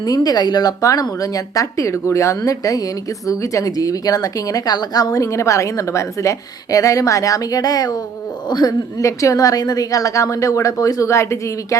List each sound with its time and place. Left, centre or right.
0.0 s speech: left
0.8 s speech: left
9.0 s speech: left